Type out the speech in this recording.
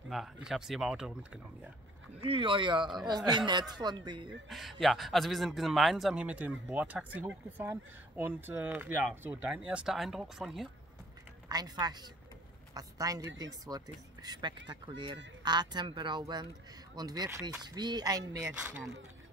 Na, ich habe sie im Auto mitgenommen hier. Ja, oh, wie nett von dir. Ja, also wir sind gemeinsam hier mit dem Bordtaxi hochgefahren und ja, so dein erster Eindruck von hier? Einfach, was dein Lieblingswort ist, spektakulär, atemberaubend und wirklich wie ein Märchen.